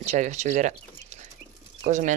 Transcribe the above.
Cioè vi faccio vedere cosa mi